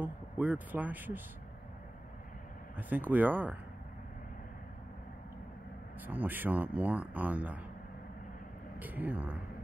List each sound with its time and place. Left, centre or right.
0.0 s speech: centre
2.9 s speech: centre
6.0 s speech: centre
8.7 s speech: centre